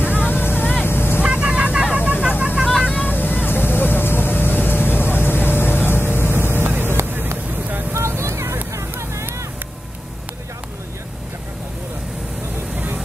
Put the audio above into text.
这里是这个秀山，这个鸭子也长得好多的。